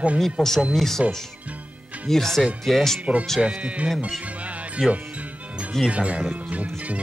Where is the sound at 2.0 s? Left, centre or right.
Centre.